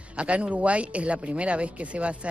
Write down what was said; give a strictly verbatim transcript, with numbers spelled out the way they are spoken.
Acá en Uruguay es la primera vez que se va a hacer.